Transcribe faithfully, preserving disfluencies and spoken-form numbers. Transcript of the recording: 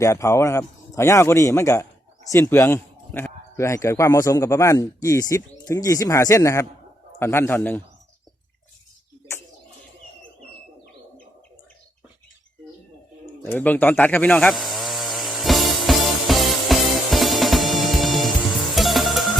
แดดเผานะครับถ้ายาวกว่านี้มันก็สิ้นเปลืองนะครับเพื่อให้เกิดความเหมาะสมกับประมาณ ยี่สิบ ถึง ยี่สิบห้า เส้นนะครับท่อนพันท่อนหนึ่ง เดี๋ยวไปเบิ่งตอนตัดครับพี่น้องครับ